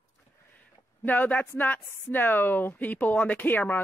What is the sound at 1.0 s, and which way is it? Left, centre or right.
Speech, left.